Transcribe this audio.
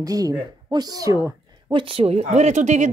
Дім, ось сьо, ось сьо. Бери туди.